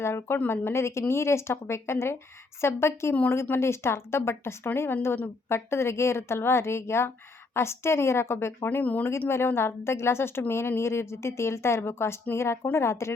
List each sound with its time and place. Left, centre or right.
0.0 s a woman's voice: left
9.0 s a woman's voice: left